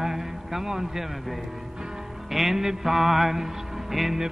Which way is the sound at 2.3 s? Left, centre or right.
Centre.